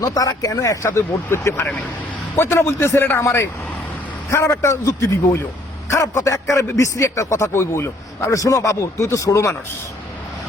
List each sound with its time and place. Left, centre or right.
0.0 s a man's voice: left
0.5 s a man's voice: left